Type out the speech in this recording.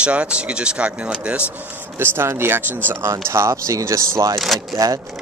Shots, you can just cock it in like this. This time the action's on top, so you can just slide like that.